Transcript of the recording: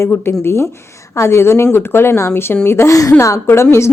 కుట్టింది. అదేదో నేను కుట్టుకోలేను ఆ మిషన్ మీద, నాకు కూడా మిషన్.